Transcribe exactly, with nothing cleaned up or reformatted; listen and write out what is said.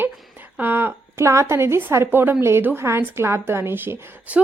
Cloth అనేది సరిపోవడం లేదు హ్యాండ్స్ క్లాత్ అనేసి. సో.